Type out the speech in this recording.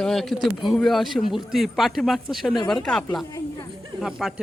किती भव्य अशी मूर्ती. पाठीमागचा क्षण आहे बरं का आपला हा. पाठी.